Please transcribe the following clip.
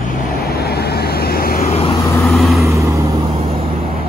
(no speech)